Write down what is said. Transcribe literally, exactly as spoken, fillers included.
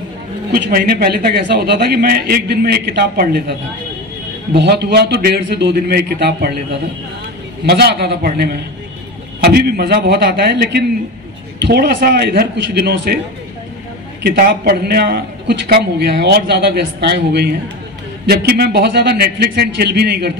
कुछ महीने पहले तक ऐसा होता था कि मैं एक दिन में एक किताब पढ़ लेता था, बहुत हुआ तो डेढ़ से दो दिन में एक किताब पढ़ लेता था। मज़ा आता था पढ़ने में, अभी भी मज़ा बहुत आता है, लेकिन थोड़ा सा इधर कुछ दिनों से किताब पढ़ना कुछ कम हो गया है और ज़्यादा व्यस्तताएं हो गई हैं, जबकि मैं बहुत ज़्यादा Netflix and chill भी नहीं करता।